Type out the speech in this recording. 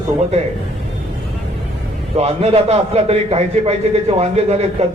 सोबत आहे. तो अन्नदाता असला तरी कायचे पाहिजे त्याचे वांदे झाले.